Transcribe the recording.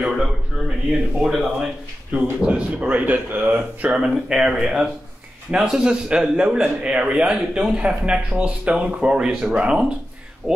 Lower Germany and the borderline to the liberated German areas. Now this is a lowland area. You don't have natural stone quarries around.